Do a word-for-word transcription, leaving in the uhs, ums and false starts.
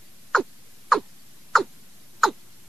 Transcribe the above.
(no speech)